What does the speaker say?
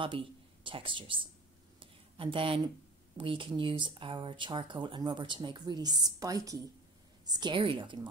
Textures. And then we can use our charcoal and rubber to make really spiky, scary looking.